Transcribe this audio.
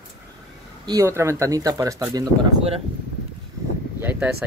Y otra ventanita para estar viendo para afuera. Y ahí está esa.